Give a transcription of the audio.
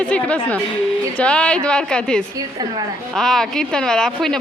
શ્રી કૃષ્ણ, જય દ્વારકાધીશ. હા, કીર્તન વાળા. ફૂઈને.